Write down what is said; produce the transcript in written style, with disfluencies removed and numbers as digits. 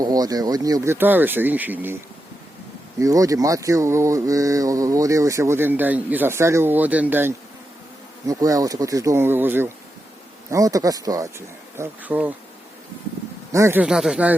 Погоди. Одні обліталися, інші ні. І вроді матки виводилися в один день, і заселював в один день. Нуклеуси, котрі з дому вивозив. А от така ситуація. Так що, навіть знати, знаєш.